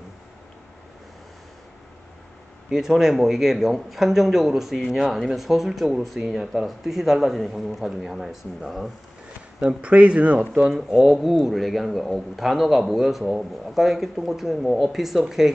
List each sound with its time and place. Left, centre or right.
2.7 s a man's voice: centre
9.6 s speech: right
11.0 s a man's voice: centre